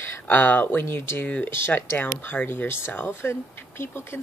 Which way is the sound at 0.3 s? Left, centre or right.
Left.